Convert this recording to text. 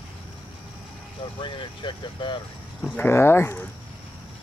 Gotta bring it in and check that battery. Okay.